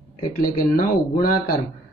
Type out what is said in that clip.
એટલે કે 9 ગુણાકાર.